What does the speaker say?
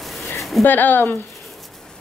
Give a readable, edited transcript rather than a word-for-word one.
But